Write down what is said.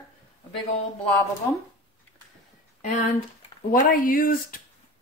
A big old blob of them. And what I used